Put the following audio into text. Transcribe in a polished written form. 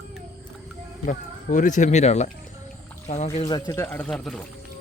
ഒരു ചെമ്മീനുള്ള. അപ്പോൾ നമുക്കിത് വെച്ചിട്ട് അടുത്ത സ്ഥലത്തോട്ട് പോകാം.